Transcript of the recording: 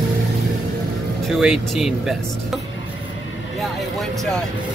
218 best. Yeah, it went.